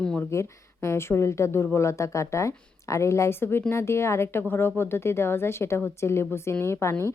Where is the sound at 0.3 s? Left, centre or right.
Left.